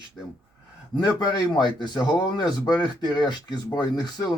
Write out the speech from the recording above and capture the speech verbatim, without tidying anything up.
Не переймайтеся, головне — зберегти рештки Збройних сил.